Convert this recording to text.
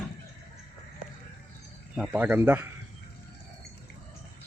Napakaganda.